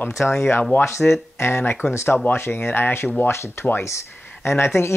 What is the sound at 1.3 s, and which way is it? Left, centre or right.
Speech, left.